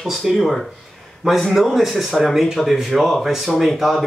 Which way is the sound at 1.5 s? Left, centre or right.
Centre.